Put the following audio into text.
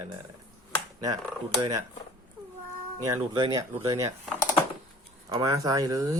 เนี่ยหลุดเลยเนี่ย เนี่ยหลุดเลยเนี่ยหลุดเลยเนี่ย เอามาใส่เลย